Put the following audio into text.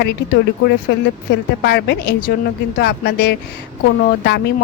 শাড়িটি তৈরি করে ফেলতে পারবেন। এর জন্য কিন্তু আপনাদের কোনো দামি